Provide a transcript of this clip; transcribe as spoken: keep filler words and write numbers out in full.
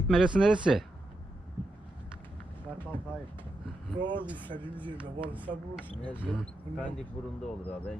Meresi neresi? Kartal Sahil. Doğru istediğimiz yerde varsa bulursun. Nerede? Pendik burunda olur abi. En